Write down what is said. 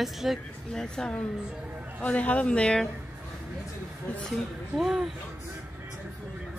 Let's look, oh, they have them there. Let's see. Yeah.